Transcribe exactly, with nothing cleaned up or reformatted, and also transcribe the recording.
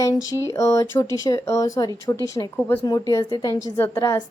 त्यांची छोटीशी, सॉरी, छोटीशी नाही, खूपच मोठी असते त्यांची जत्रा असते.